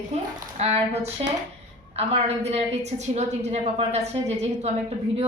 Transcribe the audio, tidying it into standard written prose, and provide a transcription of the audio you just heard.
দেখি। আর হচ্ছে আমার অনেক দিনের একটা ইচ্ছা ছিল টিনটিনের পাপার কাছে যে যেহেতু আমি একটা ভিডিও